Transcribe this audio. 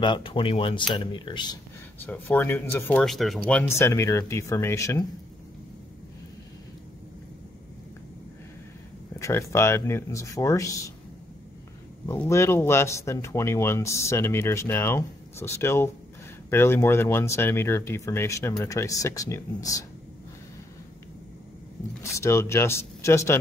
About 21 centimeters. So 4 newtons of force, there's 1 centimeter of deformation. I'm going to try 5 newtons of force. A little less than 21 centimeters now, so still barely more than 1 centimeter of deformation. I'm going to try 6 newtons. Still just under.